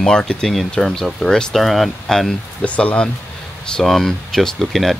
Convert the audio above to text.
Marketing in terms of the restaurant and the salon. So I'm just looking at